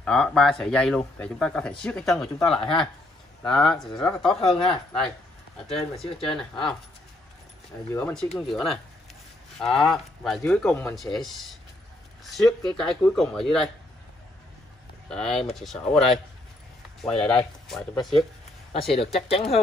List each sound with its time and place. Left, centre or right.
0.0 s speech: centre
4.3 s speech: centre
4.6 s speech: centre
5.9 s speech: centre
7.9 s speech: centre
9.8 s speech: centre
15.0 s speech: centre
17.0 s speech: centre
18.7 s speech: centre